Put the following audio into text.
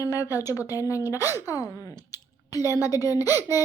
배우지 못하였느니라. 레알 마드리드는.